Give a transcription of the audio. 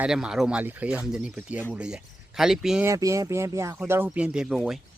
અરે મારો માલિક એ સમજણ નહીં પડતી. બોલો યાર, ખાલી pay pay pay pay આખો દાડો હું pay pay pay હોય.